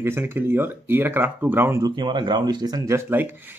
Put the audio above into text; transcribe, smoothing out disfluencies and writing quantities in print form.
के लिए, और aircraft to ground जो कि हमारा ground station just like.